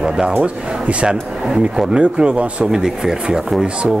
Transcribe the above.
Hiszen mikor nőkről van szó, mindig férfiakról is szó.